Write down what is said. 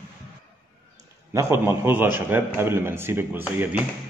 ناخد ملحوظة يا شباب قبل ما نسيب الجزئية دي.